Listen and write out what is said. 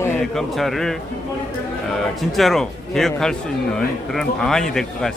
검찰을 진짜로 개혁할 수 있는 그런 방안이 될 것 같습니다.